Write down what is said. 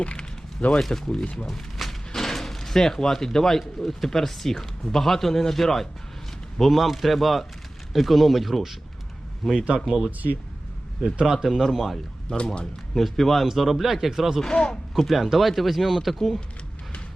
Давай таку візьмемо. Все, хватить, давай тепер всіх. Багато не набирай, бо нам треба економити гроші. Ми і так молодці, тратимо нормально. Нормально. Не вспіваємо заробляти, як зразу купляємо. Давайте візьмемо таку.